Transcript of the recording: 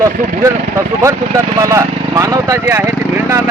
तसूभर सुद्धा तुम्हाला मानवता जी आहे ती मिळणार नाही.